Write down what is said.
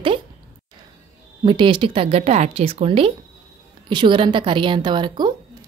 మీ టేస్ట్కి తగ్గట్టు యాడ్ చేసుకోండి. ఈ షుగర్ అంతా కరిగేంత వరకు.